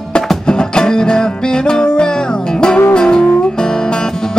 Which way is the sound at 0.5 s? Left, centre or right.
Left.